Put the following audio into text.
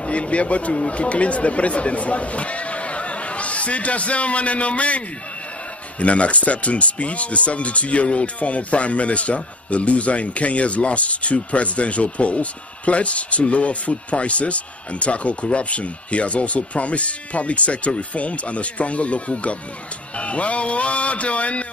He'll be able to clinch the presidency. Sitasema maneno mengi. In an acceptance speech, the 72-year-old former prime minister, the loser in Kenya's last two presidential polls, pledged to lower food prices and tackle corruption. He has also promised public sector reforms and a stronger local government. Wao wote wanne.